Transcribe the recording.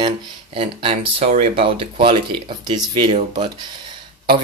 And I'm sorry about the quality of this video, but